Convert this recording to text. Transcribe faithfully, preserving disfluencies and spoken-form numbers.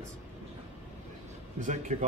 Does that kick off?